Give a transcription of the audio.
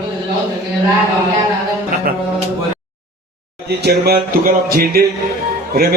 Chairman Tukaram Zende, Ramesh.